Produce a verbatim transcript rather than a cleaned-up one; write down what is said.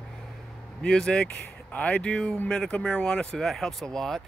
Music. I do medical marijuana, so that helps a lot.